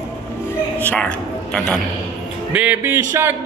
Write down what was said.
Shark. Dun dun. Baby shark.